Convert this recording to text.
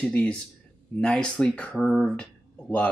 To these nicely curved lugs.